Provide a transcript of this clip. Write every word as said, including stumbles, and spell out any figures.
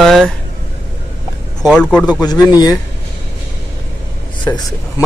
है। Fault code तो कुछ भी नहीं है।